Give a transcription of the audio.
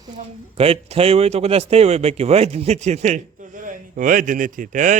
કઈ થઈ હોય તો કદાચ થઈ હોય, બાકી વધ નથી થઈ, વધ નથી થઈ.